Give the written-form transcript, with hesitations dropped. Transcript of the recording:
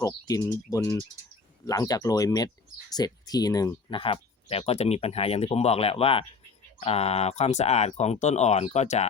กลบดินบน หลังจากโรยเม็ดเสร็จทีหนึ่งนะครับ แต่ก็จะมีปัญหาอย่างที่ผมบอกแหละว่า ความสะอาดของต้นอ่อนก็จะ